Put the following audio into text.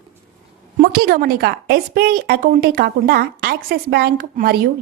ముఖ్య గమనిక, ఎస్బీఐ అకౌంటే కాకుండా యాక్సిస్ బ్యాంక్ మరియు